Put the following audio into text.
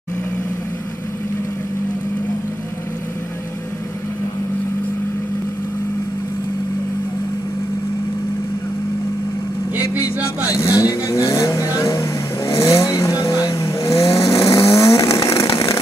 KP 8, kita alihkan keadaan sekarang. KP 8.